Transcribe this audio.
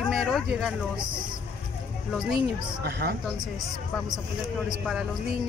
Primero llegan los niños. Entonces vamos a poner flores para los niños.